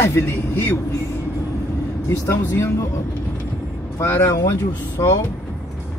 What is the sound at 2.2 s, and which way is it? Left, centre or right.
Speech, left.